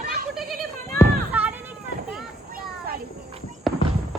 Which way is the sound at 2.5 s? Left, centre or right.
Right.